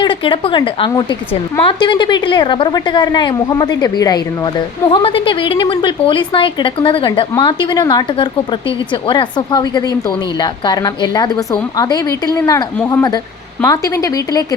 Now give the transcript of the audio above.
കിടപ്പ് കണ്ട് അങ്ങോട്ടേക്ക് ചെന്നു. മാത്യുവിന്റെ വീട്ടിലെ റബ്ബർ വെട്ടുകാരനായ മുഹമ്മദിന്റെ വീടായിരുന്നു അത്. മുഹമ്മദിന്റെ വീടിന് മുൻപിൽ പോലീസ് നായ കിടക്കുന്നത് കണ്ട് മാത്യുവിനോ നാട്ടുകാർക്കോ പ്രത്യേകിച്ച് ഒരസ്വാഭാവികതയും തോന്നിയില്ല. കാരണം എല്ലാ ദിവസവും അതേ വീട്ടിൽ നിന്നാണ് മുഹമ്മദ് മാത്യുവിന്റെ വീട്ടിലേക്ക്.